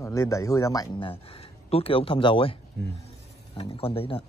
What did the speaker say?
Lên đẩy hơi ra mạnh là tút cái ống thăm dầu ấy. Ừ. Những con đấy là.